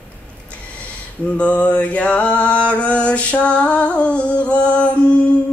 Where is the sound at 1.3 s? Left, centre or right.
Left.